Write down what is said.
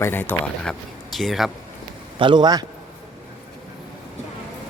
ไปไหนต่อนะครับโอเคครับ ไปลูกปะ